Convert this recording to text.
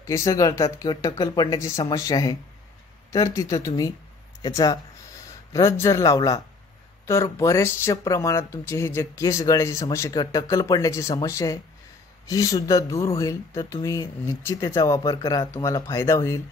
केस गळतात किंवा टक्कल पडण्याची समस्या आहे तर तिथं तुम्ही याचा रस जर लावला तर बऱ्याचशा प्रमाणात तुमचे हे जे केस गळण्याची समस्या किंवा टक्कल पडण्याची समस्या आहे ही सुद्धा दूर होईल. तर तुम्ही निश्चित याचा वापर करा, तुम्हाला फायदा होईल.